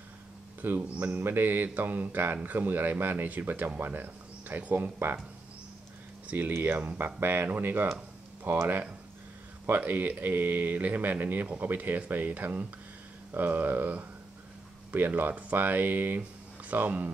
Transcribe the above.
คือมันไม่ได้ต้องการเครื่องมืออะไรมากในชีวิตประจำวันอะไขควงปาก สี่เหลี่ยม ปากแบนพวกนี้ก็พอแล้ว เพราะไอ Leatherman อันนี้ผมก็ไป test ไปทั้ง เปลี่ยนหลอดไฟ ซ่อม